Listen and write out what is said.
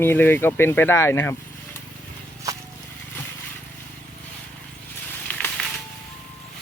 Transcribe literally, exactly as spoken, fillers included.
มีเลยก็เป็นไปได้นะครับ